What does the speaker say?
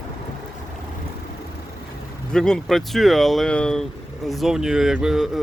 Двигун працює, але ззовні якби.